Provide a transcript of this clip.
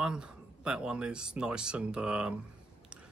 That one is nice and